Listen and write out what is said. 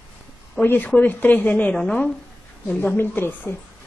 Hoy es jueves 3 de enero, ¿no? Del 2013.